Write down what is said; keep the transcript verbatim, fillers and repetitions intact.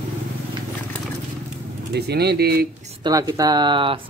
Di sini di setelah kita